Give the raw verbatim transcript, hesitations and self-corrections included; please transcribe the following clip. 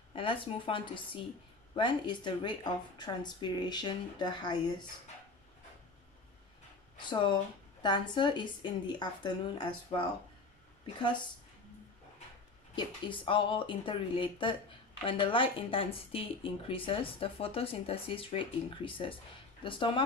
And let's move on to C. When is the rate of transpiration the highest? So the answer is in the afternoon as well, because it is all interrelated. When the light intensity increases, the photosynthesis rate increases. The stoma.